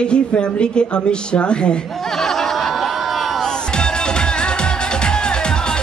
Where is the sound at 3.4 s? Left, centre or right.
Left.